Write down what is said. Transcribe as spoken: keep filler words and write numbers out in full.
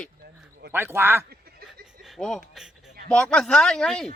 ไปขวา โอ้ บอกว่าซ้ายไง